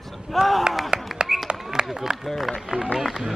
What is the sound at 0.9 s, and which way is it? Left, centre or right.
Clapping, right.